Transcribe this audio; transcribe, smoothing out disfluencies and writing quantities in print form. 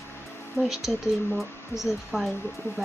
Ми зчитуємо з файлу.